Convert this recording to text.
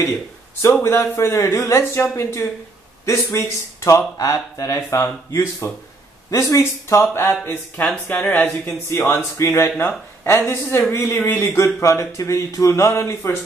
Video. So without further ado, let's jump into this week's top app that I found useful. This week's top app is CamScanner, as you can see on screen right now, and this is a really, really good productivity tool, not only for